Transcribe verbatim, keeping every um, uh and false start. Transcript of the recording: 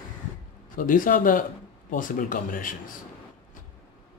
So these are the possible combinations.